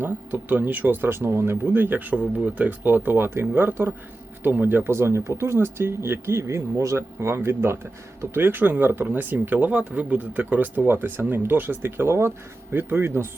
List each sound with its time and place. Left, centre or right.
0.0 s speech: right